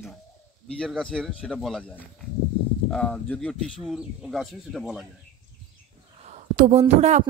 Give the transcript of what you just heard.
নয়, বীজের গাছের সেটা বলা যায় না, যদিও টিস্যুর গাছে সেটা বলা যায়। তো বন্ধুরা,